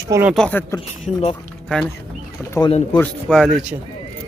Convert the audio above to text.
Polvon to'xtatib turchi shundoq. Qani bir to'ylarni ko'rsatib qo'yaylikchi.